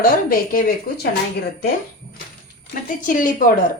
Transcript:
ಬೇಕೇ ಬೇಕು, ಚೆನ್ನಾಗಿರುತ್ತೆ. ಮತ್ತು ಚಿಲ್ಲಿ ಪೌಡರ್.